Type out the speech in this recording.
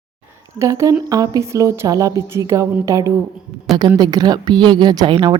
గగన్ ఆఫీస్లో చాలా బిజీగా ఉంటాడు. గగన్ దగ్గర పిఏగా జాయిన్.